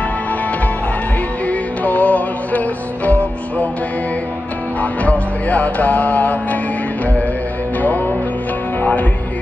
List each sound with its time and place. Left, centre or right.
1.5 s music: left
5.0 s music: left